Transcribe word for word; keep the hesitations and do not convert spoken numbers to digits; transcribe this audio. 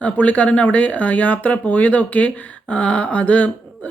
പുള്ളിക്കാരൻ അവിടെ യാത്ര പോയതൊക്കെ അത്.